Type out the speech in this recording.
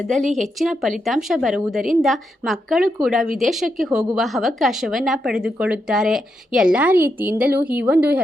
ಹೆಚ್ಚಿನ ಫಲಿತಾಂಶ ಬರುವುದರಿಂದ ಮಕ್ಕಳು ಕೂಡ ವಿದೇಶಕ್ಕೆ ಹೋಗುವ ಅವಕಾಶವನ್ನು ಪಡೆದುಕೊಳ್ಳುತ್ತಾರೆ. ಎಲ್ಲ ರೀತಿಯಿಂದಲೂ ಈ ಒಂದು.